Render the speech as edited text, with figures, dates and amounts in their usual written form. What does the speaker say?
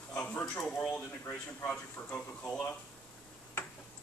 A virtual world integration project for Coca-Cola.